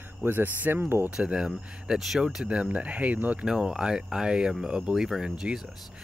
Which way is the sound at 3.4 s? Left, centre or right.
Centre.